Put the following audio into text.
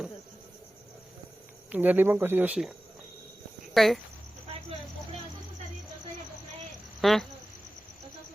गेली मग कशी कशी काय? हं.